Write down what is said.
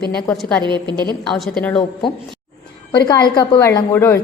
പിന്നെ കുറച്ച് കറിവേപ്പിന്റെ ആവശ്യത്തിനുള്ള ഉപ്പും ഒരു 1/4 കപ്പ് വെള്ളം കൂടെ.